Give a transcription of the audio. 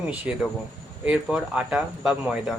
মিশিয়ে দেবো। এরপর আটা বা ময়দা।